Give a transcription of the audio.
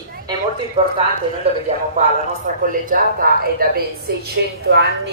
È molto importante, noi lo vediamo qua, la nostra collegiata è da ben 600 anni.